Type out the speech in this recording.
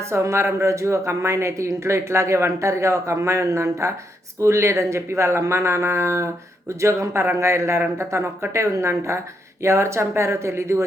సోమవారం రోజు ఒక అమ్మాయిని అయితే ఇంట్లో ఇట్లాగే ఒంటరిగా ఒక అమ్మాయి ఉందంట. స్కూల్ లేదని చెప్పి వాళ్ళ అమ్మ నాన్న ఉద్యోగం పరంగా వెళ్ళారంట. తను ఒక్కటే ఉందంట. ఎవరు చంపారో తెలీదు.